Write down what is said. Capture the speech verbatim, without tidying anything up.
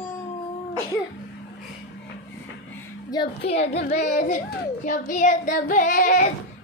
Jumping on the bed, jumping on the bed.